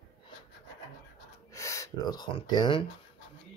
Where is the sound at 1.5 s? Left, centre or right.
Centre.